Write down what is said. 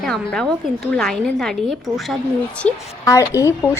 আমরাও কিন্তু লাইনে দাঁড়িয়ে প্রসাদ নিয়েছি। আর এই